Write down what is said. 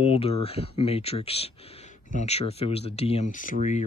Older Matrix. Not sure if it was the DM3